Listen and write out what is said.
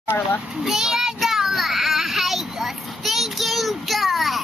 Darla. Dear Darla, I hate your stinking guts.